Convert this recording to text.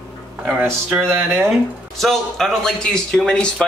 I'm gonna stir that in. So I don't like to use too many spices.